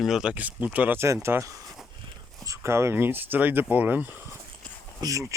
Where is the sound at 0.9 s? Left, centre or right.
Right.